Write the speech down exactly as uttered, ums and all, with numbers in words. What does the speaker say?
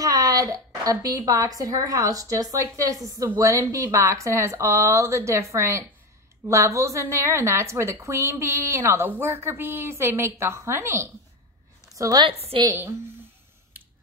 Had a bee box at her house just like this. This is a wooden bee box and it has all the different levels in there, and that's where the queen bee and all the worker bees, they make the honey. So let's see.